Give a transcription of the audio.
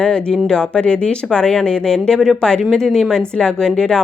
ജിൻഡോ. അപ്പോൾ രതീഷ് പറയുകയാണ് ചെയ്യുന്നത്, എന്റെ ഒരു പരിമിതി നീ മനസ്സിലാക്കും, എന്റെ ഒരു